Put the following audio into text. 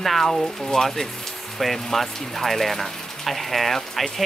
Now what is famous in Thailand? I have item.